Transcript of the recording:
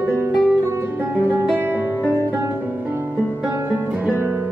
(no speech)